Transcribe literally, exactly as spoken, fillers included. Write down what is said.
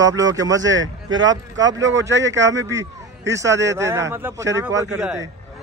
आप लोगों के मजे, फिर आप आप लोगों को चाहिए कि हमें भी हिस्सा देते ना, मतलब शरीक कर देते।